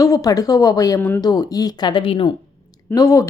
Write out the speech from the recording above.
నువ్వు పడుకోబోయే ముందు ఈ కథ విను. నువ్వు.